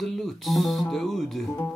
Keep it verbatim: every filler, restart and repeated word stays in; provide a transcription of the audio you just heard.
The lute, the oud.